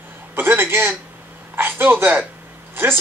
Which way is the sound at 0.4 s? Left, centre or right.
Right.